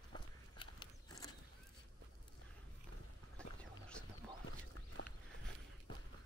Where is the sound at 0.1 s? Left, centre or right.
Centre.